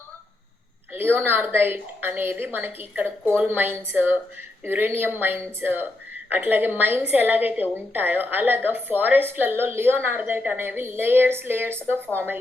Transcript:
లియోనార్దైట్ అనేది మనకి ఇక్కడ coal mines, uranium mines, అట్లాగే మైన్స్ ఎలాగైతే ఉంటాయో అలాగా ఫారెస్ట్లలో లియోనార్దైట్ అనేవి లేయర్స్ లేయర్స్ గా ఫామ్ అయి.